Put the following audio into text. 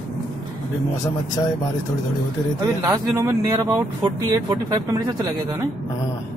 अभी मौसम अच्छा है, बारिश थोड़ी थोड़ी होती रहती है। अभी लास्ट दिनों में near about 48-45 temperature चला गया था ना। हाँ।